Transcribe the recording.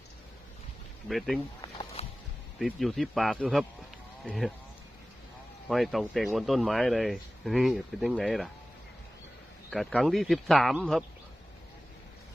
เบ็ดยัง ติดอยู่ที่ปากอยู่ครับ ห้อยตองแต่งบนต้นไม้เลย นี่เป็นยังไงล่ะ กัดครั้งที่13ครับ